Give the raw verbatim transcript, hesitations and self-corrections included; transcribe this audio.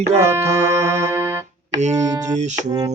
গাথা, এই যে।